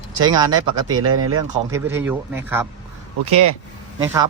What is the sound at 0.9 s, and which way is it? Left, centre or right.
Speech, right.